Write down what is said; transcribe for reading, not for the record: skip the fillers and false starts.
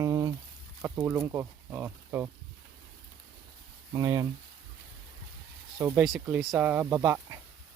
Katulong ko. Oh, to. Mga yan. So basically sa baba.